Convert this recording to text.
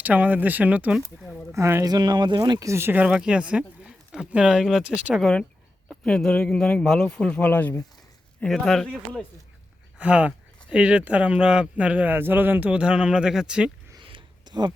এটা আমাদের দেশে নতুন, হ্যাঁ, এই জন্য আমাদের অনেক কিছু শেখার বাকি আছে। আপনারা এগুলো চেষ্টা করেন, আপনাদের ধরে কিন্তু অনেক ভালো ফুল ফল আসবে। এই যে তার, হ্যাঁ, এই যে তার আমরা আপনার জলজন্ত উদাহরণ আমরা দেখাচ্ছি। তো।